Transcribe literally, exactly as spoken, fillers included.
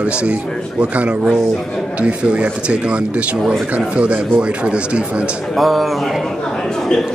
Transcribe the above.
Obviously, what kind of role do you feel you have to take on, additional role to kind of fill that void for this defense? Um,